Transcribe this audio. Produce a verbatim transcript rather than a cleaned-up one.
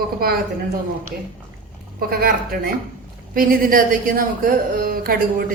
ഒക്കെ പാകത്തിനുണ്ടോ നോക്കി, ഉപ്പൊക്കെ കറക്റ്റാണേ. പിന്നെ ഇതിന്റെ അകത്തേക്ക് നമുക്ക് കടുക് പൊട്ടി.